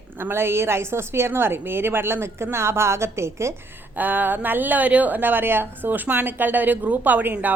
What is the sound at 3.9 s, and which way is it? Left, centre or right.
A woman's voice, right.